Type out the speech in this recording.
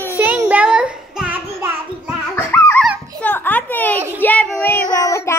Sing, Bella. Daddy, daddy, daddy. So I think Jamboree went with that.